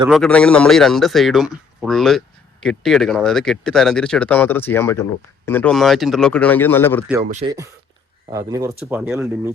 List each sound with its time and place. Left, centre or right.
0.1 s a man's voice: centre
7.3 s speech: right
8.3 s speech: centre
8.9 s a man's voice: centre